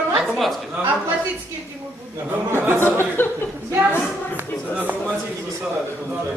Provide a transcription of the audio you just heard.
Громадських. А платити скільки ми будемо? Це на громадських засадах.